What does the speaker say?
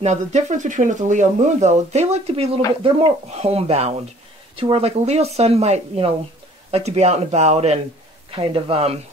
Now, the difference between with the Leo moon, though, they like to be a little bit, they're more homebound, to where like a Leo sun might, you know, like to be out and about and kind of